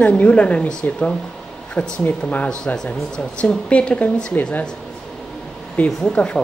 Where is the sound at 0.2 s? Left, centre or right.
Left.